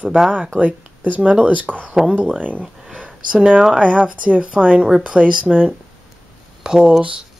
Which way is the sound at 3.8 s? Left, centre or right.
Right.